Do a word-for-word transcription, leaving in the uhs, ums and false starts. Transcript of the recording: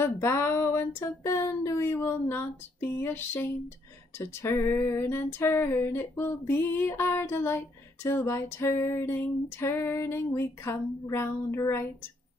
To bow and to bend we will not be ashamed. To turn and turn, it will be our delight, till by turning, turning, we come round right.